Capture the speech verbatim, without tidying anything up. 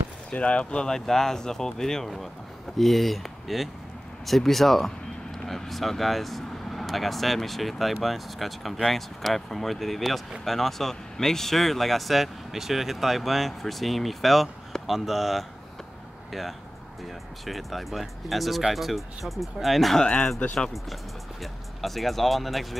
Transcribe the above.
Did I upload like that as the whole video or what? Yeah. Yeah? Say peace out. Alright, peace out, guys. Like I said, make sure you hit the like button, subscribe to Come Dragon, subscribe for more daily videos. And also, make sure, like I said, make sure to hit the like button for seeing me fail on the, yeah, but yeah, make sure to hit the like button and subscribe too. Shopping cart? I know, and the shopping cart. But yeah, I'll see you guys all on the next video.